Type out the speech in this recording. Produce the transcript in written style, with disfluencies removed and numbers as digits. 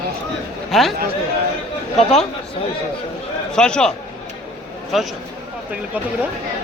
হ্যাঁ, কত? 600। 600। কত করে?